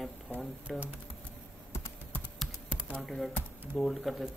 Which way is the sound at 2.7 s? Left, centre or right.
Right.